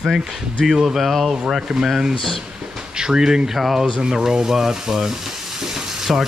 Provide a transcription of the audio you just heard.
Think DeLaval recommends treating cows in the robot, but talk